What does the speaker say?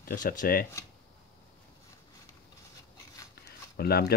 Cho sạch sẽ. Mình làm cho.